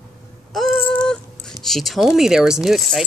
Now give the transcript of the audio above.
She told me there was new exciting